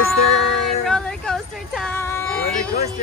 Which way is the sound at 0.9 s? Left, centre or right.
Centre.